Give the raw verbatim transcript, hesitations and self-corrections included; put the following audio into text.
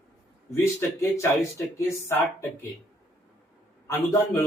वीस टक्के, चाळीस टक्के, साठ टक्के अनुदान मिळवून.